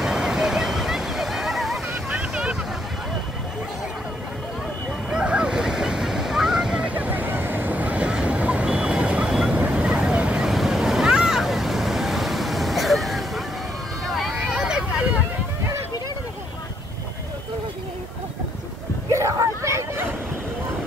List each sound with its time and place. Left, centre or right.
0.0 s waves: centre
2.0 s boat: centre
5.1 s waves: centre
6.8 s vehicle: right
9.5 s waves: right
10.4 s vehicle: centre
14.4 s vehicle: centre
19.1 s a sound: right